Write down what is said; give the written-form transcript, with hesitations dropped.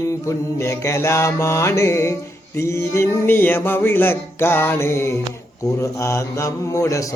പുണ്യകലാമാണ്, ദീനിൻ നിയമവിളക്കാണ് ഖുർആൻ നമ്മുടെ.